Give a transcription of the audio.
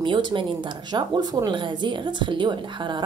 180 درجه، والفرن الغازي غتخليوه على حرارة.